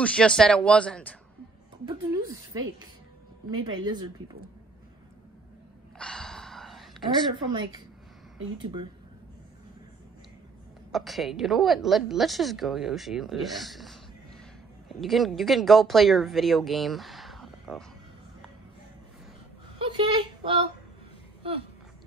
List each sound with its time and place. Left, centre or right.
0.0 s a woman's voice: centre
1.9 s a woman's voice: centre
5.9 s gasp: centre
7.3 s a woman's voice: centre
10.9 s a woman's voice: centre
19.8 s speech: centre